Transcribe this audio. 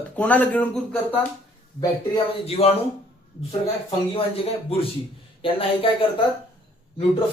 कोणाला गिळंकृत करतात? बॅक्टेरिया म्हणजे जीवाणू, दुसरं काय? फंगी म्हणजे काय? बुरशी. यांना हे काय करतात? न्यूट्रोफिल.